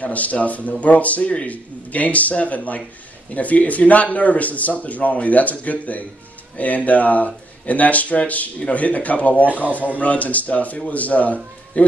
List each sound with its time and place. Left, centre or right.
0.0 s speech: left